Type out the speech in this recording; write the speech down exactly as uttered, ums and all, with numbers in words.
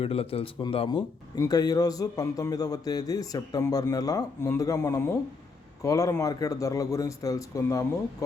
వీడియోలో తెలుసుకుందాము. ఇంకా ఈరోజు పంతొమ్మిదవ తేదీ సెప్టెంబర్ నెల. ముందుగా మనము కోలార్ మార్కెట్ ధరల గురించి తెలుసుకుందాము.